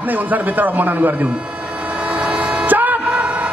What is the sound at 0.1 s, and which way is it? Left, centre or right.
A man's voice, right.